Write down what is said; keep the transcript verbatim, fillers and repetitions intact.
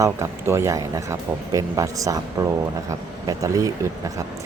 กับตัวใหญ่นะครับผมเป็นบัตรสาม Pro นะครับ แบตเตอรี่อึดนะครับ